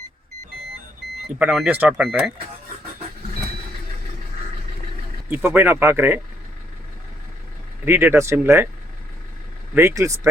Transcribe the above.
இப்போ நான் வண்டியை ஸ்டார்ட் பண்ணுறேன். இப்போ போய் நான் பார்க்குறேன், ரீடேட்டா ஸ்ட்ரீமில் வெஹிக்கிள்ஸ்.